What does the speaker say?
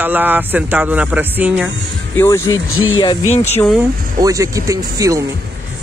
Lá sentado na pracinha. E hoje é dia 21, hoje aqui tem filme.